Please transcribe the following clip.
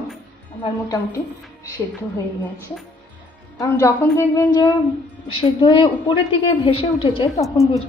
আমার মোটামুটি সেদ্ধ হয়ে গেছে। কারণ যখন দেখবেন যে সেদ্ধ হয়ে উপরের দিকে ভেসে উঠেছে তখন বুঝবেন।